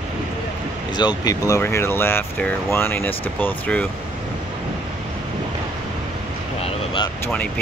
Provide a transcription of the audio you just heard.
These old people over here to the left are wanting us to pull through. Out of about 20 people.